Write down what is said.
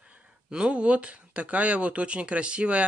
Ну вот, такая вот очень красивая.